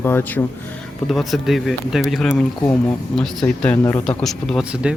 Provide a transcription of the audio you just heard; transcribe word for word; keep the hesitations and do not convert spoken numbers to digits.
Бачу. По двадцять дев'ять гривень кому. Ось цей тенеро також по двадцять дев'ять.